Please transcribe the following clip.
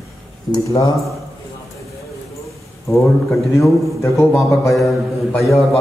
निकला, hold, continue. देखो वहाँ पर भैया और।